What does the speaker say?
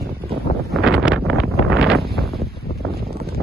(no speech)